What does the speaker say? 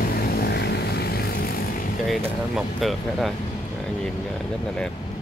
Cây đã mọc tược hết rồi, nhìn rất là đẹp.